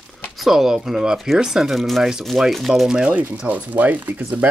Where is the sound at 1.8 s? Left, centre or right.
Centre.